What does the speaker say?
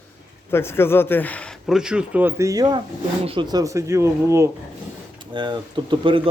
Так сказати, прочувствувати я, тому що це все діло було, тобто передав.